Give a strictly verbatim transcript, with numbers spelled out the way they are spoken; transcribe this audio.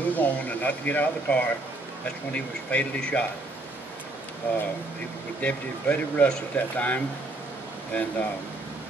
Move on and not to get out of the car. That's when he was fatally shot. Uh, he was with Deputy Buddy Russ at that time, and um,